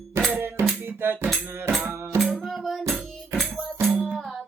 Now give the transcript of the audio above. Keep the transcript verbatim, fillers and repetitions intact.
ಮೇರೆ ನಂಬಿದ ಜನರ. ಶ್ರಮವ ನೀಗುವ.